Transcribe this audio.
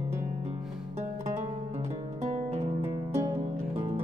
(no speech)